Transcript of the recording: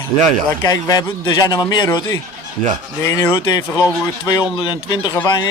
Ja. Maar kijk, er zijn er maar meer hutten. Ja. De ene hut heeft er geloof ik 220 gevangen.